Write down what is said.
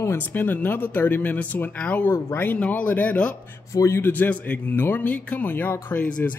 And spend another 30 minutes to an hour writing all of that up for you to just ignore me? Come on, y'all crazy as